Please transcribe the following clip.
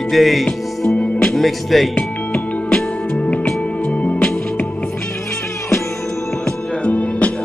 Days, mixtape.